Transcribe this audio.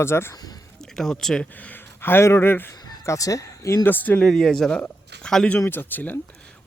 বাজার, এটা হচ্ছে হাই রোডের কাছে, ইন্ডাস্ট্রিয়াল এরিয়ায় যারা খালি জমি চাচ্ছিলেন।